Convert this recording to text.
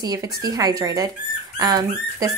See if it's dehydrated. This